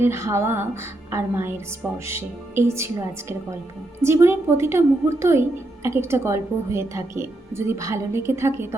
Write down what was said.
হাওয়া আর মায়ের স্পর্শে। এই ছিল আজকের গল্প। জীবনের প্রতিটা মুহূর্তই এক একটা গল্প হয়ে থাকে। যদি ভালো লেগে থাকে।